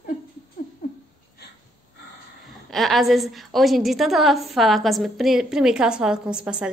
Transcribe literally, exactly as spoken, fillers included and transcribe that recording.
Às vezes, hoje em dia, tanto ela falar com as... Primeiro que ela fala com os passarinhos.